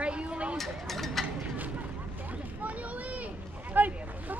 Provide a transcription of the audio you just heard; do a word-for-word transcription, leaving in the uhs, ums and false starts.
Right, Yuli? Come on, Yuli! Hey.